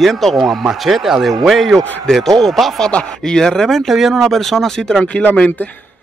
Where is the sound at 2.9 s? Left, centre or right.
Centre.